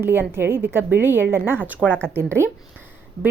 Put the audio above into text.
ಅಂಥೇಳಿ ಇದಕ್ಕೆ ಬಿಳಿ ಎಳ್ಳನ್ನು ಹಚ್ಕೊಳಕತ್ತೀನಿ ರೀ.